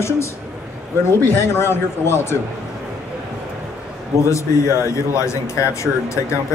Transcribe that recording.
Questions? And we'll be hanging around here for a while too. Will this be utilizing captured takedown?